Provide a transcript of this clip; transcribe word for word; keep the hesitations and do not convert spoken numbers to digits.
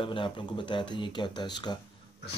मैंने आप लोगों को बताया था ये क्या होता है इसका।